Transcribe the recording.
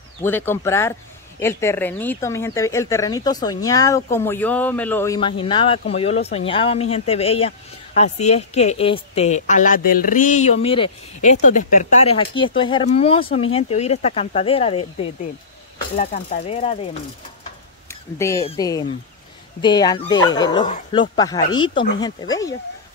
Pude comprar el terrenito, mi gente, el terrenito soñado, como yo me lo imaginaba, como yo lo soñaba, mi gente bella. Así es que, a las del río, mire, estos despertares aquí, esto es hermoso, mi gente, oír esta cantadera de la cantadera de los pajaritos, mi gente bella.